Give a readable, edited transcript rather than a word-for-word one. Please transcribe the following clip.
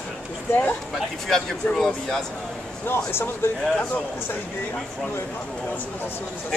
But if you have the approval of EASA. No, estamos verificando esa idea nueva.